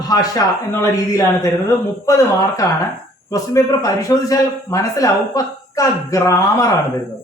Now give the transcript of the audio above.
ഭാഷ എന്നുള്ള രീതിയിലാണ് തരുന്നത്. 30 മാർക്കാണ്. ക്വസ്റ്റ്യൻ പേപ്പർ പരിശോധിച്ചാൽ മനസ്സിലാവും, പക്ക ഗ്രാമറാണ് തരുന്നത്.